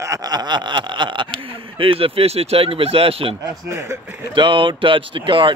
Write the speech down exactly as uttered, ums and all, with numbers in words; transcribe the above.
He's officially taking possession. That's it. Don't touch the cart.